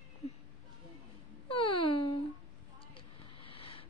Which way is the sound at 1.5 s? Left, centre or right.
Centre.